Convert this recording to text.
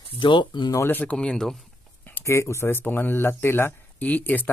Yo no les recomiendo que ustedes pongan la tela y esta.